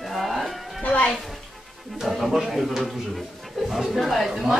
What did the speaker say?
Так. Давай. Так, а може ми зараз дуже випити. Давайте.